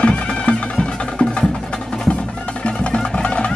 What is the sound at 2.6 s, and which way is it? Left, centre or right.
Music, left.